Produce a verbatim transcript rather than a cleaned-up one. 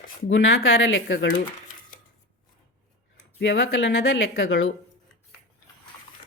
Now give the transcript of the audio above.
ಗುಣಾಕಾರ ಲೆಕ್ಕಗಳು, ವ್ಯವಕಲನದ ಲೆಕ್ಕಗಳು.